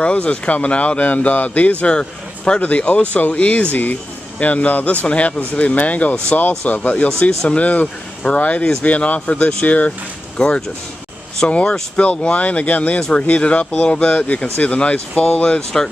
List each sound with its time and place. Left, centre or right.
0.0 s speech: left
2.6 s speech: left
9.7 s speech: left; by 15.9 s centre